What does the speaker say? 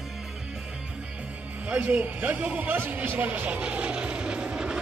会場左方向から進入してまいりました。